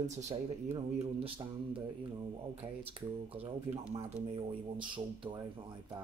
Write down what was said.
To say that, you know, you understand that, you know, okay, it's cool, because I hope you're not mad with me or you've unsubbed or anything like that.